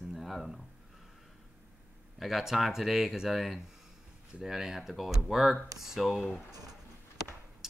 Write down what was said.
And I don't know. I got time today because I didn't have to go to work, so.